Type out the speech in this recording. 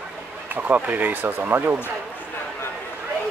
A kapri rész az a nagyobb.